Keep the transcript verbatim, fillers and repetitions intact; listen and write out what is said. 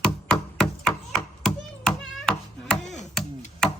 อืม